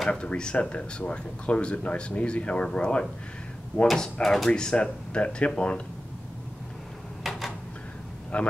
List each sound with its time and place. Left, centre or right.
0.1 s speech: centre
3.8 s speech: centre
4.5 s speech: centre
7.2 s a sound: centre
8.3 s speech: left